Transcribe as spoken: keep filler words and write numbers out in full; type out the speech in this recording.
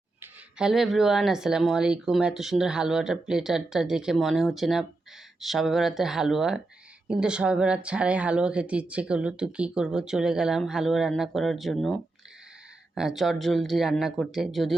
Hello everyone, আসসালামু আলাইকুম। এত সুন্দর হালুয়াটার প্লেটারটা দেখে মনে হচ্ছে না শবে বরাতের হালুয়া, কিন্তু শবে বরাত ছাড়াই হালুয়া খেতে ইচ্ছে করলো। তো কী করব, চলে গেলাম হালুয়া রান্না করার জন্য, চটজলদি রান্না করতে। যদিও।